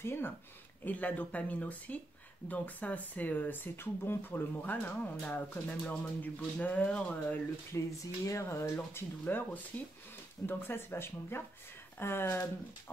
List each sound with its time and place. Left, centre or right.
0.0 s speech: left
0.8 s speech: left
7.7 s speech: left